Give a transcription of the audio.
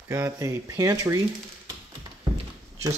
Got a pantry just